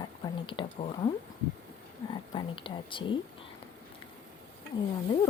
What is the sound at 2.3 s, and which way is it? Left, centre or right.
Speech, centre.